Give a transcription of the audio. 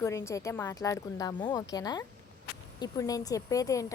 గురించి అయితే మాట్లాడుకుందాము, ఓకేనా? ఇప్పుడు నేను చెప్పేది.